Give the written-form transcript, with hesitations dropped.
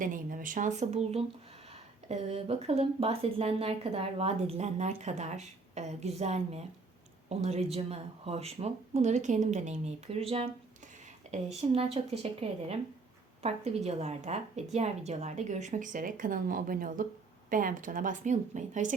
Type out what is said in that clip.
Deneyimleme şansı buldum. Bakalım bahsedilenler kadar, vaat edilenler kadar güzel mi, onarıcı mı, hoş mu? Bunları kendim deneyimleyip göreceğim. Şimdiden çok teşekkür ederim. Farklı videolarda ve diğer videolarda görüşmek üzere. Kanalıma abone olup beğen butonuna basmayı unutmayın. Hoşça